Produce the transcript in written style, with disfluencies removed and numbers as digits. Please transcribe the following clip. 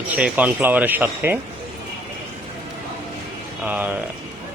হচ্ছে কর্নফ্লাওয়ারের সাথে। আর